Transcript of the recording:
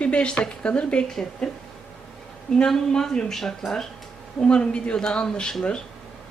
Bir 5 dakikadır beklettim. İnanılmaz yumuşaklar. Umarım videoda anlaşılır.